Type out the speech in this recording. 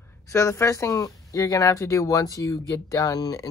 So the first thing you're gonna have to do once you get done